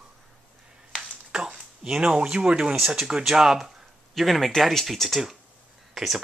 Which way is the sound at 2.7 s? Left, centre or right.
Centre.